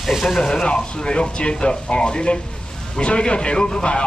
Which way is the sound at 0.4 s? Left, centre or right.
Left.